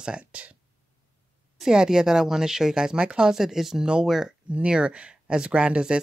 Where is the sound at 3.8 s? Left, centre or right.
Right.